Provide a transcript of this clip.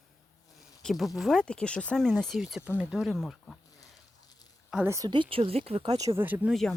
Хіба буває таке, що самі насіються помідори, морква. Але сюди чоловік викачує вигрібну яму.